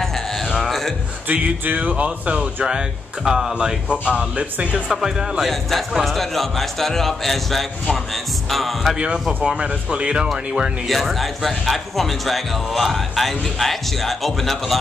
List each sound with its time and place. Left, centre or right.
0.7 s a sound: centre
1.3 s speech: right
2.0 s speech: right
3.3 s speech: centre
3.5 s speech: right
5.4 s a man's voice: centre
9.4 s speech: centre
10.9 s a man's voice: centre